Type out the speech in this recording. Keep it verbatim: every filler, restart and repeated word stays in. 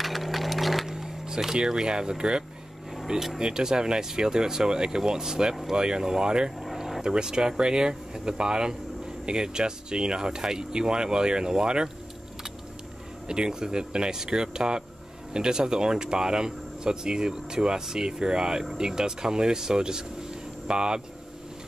So here we have the grip. It, it does have a nice feel to it, so like it won't slip while you're in the water. The wrist strap right here at the bottom, you can adjust you know how tight you want it while you're in the water. I do include the, the nice screw up top, and it does have the orange bottom, so it's easy to uh, see if you're uh, it does come loose. So just bob.